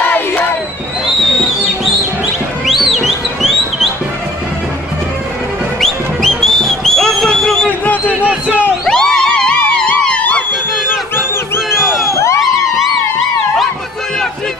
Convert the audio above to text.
Hai pentru Națiunea! Hai pentru Rusia! Hai pentru.